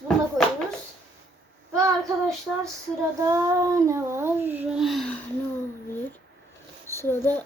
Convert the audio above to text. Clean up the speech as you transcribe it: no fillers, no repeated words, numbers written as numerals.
Bunu da koyuyoruz. Ve arkadaşlar, sırada ne var? Ne olabilir? Sırada.